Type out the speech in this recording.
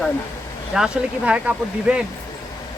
না যে আসলে কি ভাইয়া কাপড় দিবেন।